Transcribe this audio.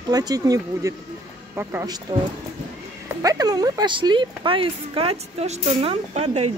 Платить не будет пока что. Поэтому мы пошли поискать то, что нам подойдет.